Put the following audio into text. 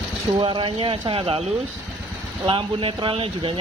Suaranya sangat halus, lampu netralnya juga